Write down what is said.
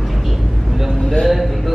Okey. Mula-mula duduk.